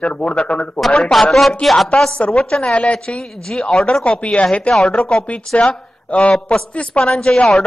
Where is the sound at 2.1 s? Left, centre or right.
Left.